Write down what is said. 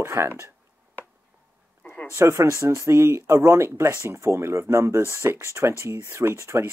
So, for instance, the Aaronic blessing formula of Numbers 6, 23 to 26.